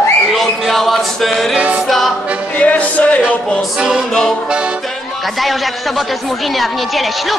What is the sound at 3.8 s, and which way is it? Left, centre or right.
Music, centre.